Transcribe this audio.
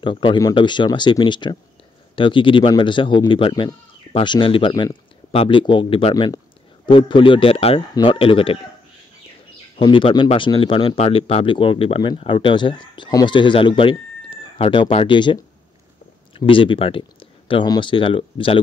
Doctor Himanta Biswa Sarma, chief minister. তেওঁ কি কি ডিপাৰ্টমেণ্ট আছে? Home Department, Personnel Department, Public Work Department, portfolio that are not allocated. Home Department, Personnel Department, Public Work Department. আৰু তেওঁ হৈছে সমষ্টি হৈছে জালুকবাৰী আৰু তেওঁৰ পাৰ্টি হৈছে BJP party. তেওঁৰ সমষ্টি জালুক।